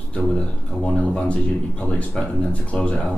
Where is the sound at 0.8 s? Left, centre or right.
Centre.